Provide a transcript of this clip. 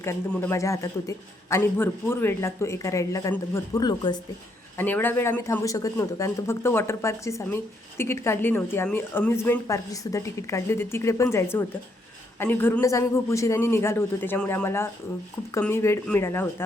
कारण तर मुलं माझ्या हातात होते आणि भरपूर वेळ लागतो एका राईडला, कारण तर भरपूर लोकं असते आणि एवढा वेळ आम्ही थांबू शकत नव्हतो, कारण तर फक्त वॉटर पार्कचीच आम्ही तिकीट काढली नव्हती, आम्ही अम्युजमेंट पार्कची सुद्धा तिकीट काढली होती, तिकडे पण जायचं होतं. आणि घरूनच आम्ही खूप उशिराने निघालो होतो, त्याच्यामुळे आम्हाला खूप कमी वेळ मिळाला होता.